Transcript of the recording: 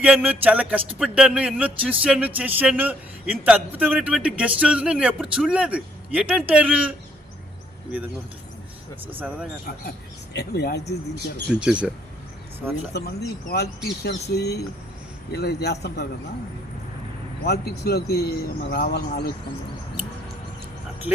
తిరిగాను, చాలా కష్టపడ్డాను, ఎన్నో చూశాను, చేశాను. ఇంత అద్భుతమైనటువంటి గెస్ట్ హౌస్ నేను ఎప్పుడు చూడలేదు. ఏంటంటారు? ఈ విధంగా ఉంటుంది. సో సరదాగా అట్లా. సేమ్ యాజ్ దించారు. దించేశారు. సో అట్లా. ఇంతమంది పాలిటీషియన్స్ ఇలా చేస్తుంటారు కదా, పాలిటిక్స్లోకి ఏమన్నా రావాలని ఆలోచన ఉందా? అట్లే.